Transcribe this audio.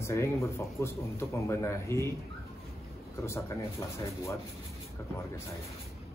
Saya ingin berfokus untuk membenahi kerusakan yang telah saya buat ke keluarga saya.